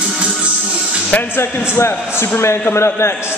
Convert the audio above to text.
10 seconds left. Superman coming up next.